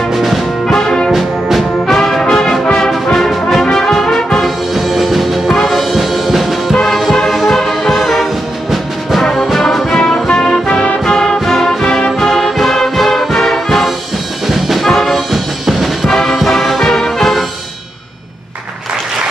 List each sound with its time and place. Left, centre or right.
0.1 s music: centre
0.7 s brass instrument: centre
1.9 s music: centre
3.6 s brass instrument: centre
4.7 s music: centre
9.9 s music: centre
14.5 s brass instrument: centre
15.3 s music: centre
16.1 s music: centre